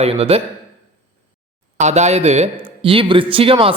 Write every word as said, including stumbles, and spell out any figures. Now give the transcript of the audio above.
പറയുന്നത്. അതായത് ഈ വൃശ്ചിക മാസം.